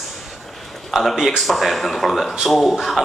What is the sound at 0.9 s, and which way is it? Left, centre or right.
Speech, centre.